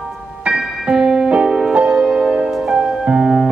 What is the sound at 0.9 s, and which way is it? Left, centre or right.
Keyboard, centre.